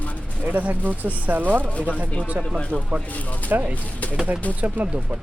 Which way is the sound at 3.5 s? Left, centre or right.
Right.